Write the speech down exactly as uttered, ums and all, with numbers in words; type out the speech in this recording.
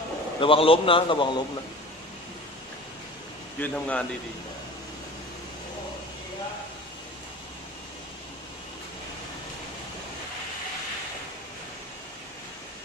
ระวังล้มนะระวังล้มนะ ยืนทำงานดีๆ